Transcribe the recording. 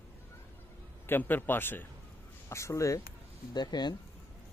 ক্যাম্পের পাশে। আসলে দেখেন।